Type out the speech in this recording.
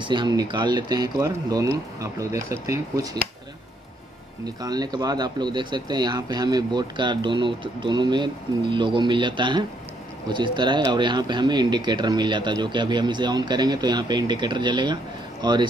इसे हम निकाल लेते हैं एक बार दोनों, आप लोग देख सकते हैं कुछ इस तरह। निकालने के बाद आप लोग देख सकते हैं यहाँ पे हमें बोट का दोनों में लोगो मिल जाता है कुछ इस तरह है। और यहाँ पे हमें इंडिकेटर मिल जाता है, जो कि अभी हम इसे ऑन करेंगे तो यहाँ पे इंडिकेटर जलेगा। और इस